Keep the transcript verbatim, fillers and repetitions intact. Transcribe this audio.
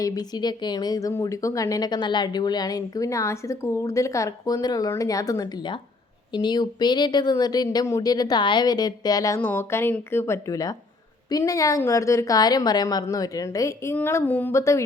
A B C D ഒക്കെയാണ്. ഇത് മുടിക്കും കണ്ണിനൊക്കെ നല്ല അടിപൊളിയാണ്. എനിക്ക് പിന്നെ ആവശ്യത്തിൽ കൂടുതൽ കറക്കൂന്തലുള്ളതുകൊണ്ട് ഞാൻ തിന്നിട്ടില്ല. ഇനി ഈ ഉപ്പേരിയായിട്ട് തിന്നിട്ട് എന്റെ മുടിയുടെ താഴെ വരെ എത്തിയാൽ അത് നോക്കാൻ എനിക്ക് പറ്റൂല. പിന്നെ ഞാൻ നിങ്ങളുടെ അടുത്ത് ഒരു കാര്യം പറയാൻ മറന്നു പോയിട്ടുണ്ട്. നിങ്ങൾ മുമ്പത്തെ.